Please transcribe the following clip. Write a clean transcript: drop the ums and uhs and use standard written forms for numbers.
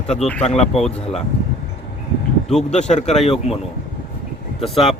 आता जो चांगला पाऊस झाला, दुग्ध शर्करा योग म्हणू, जसं.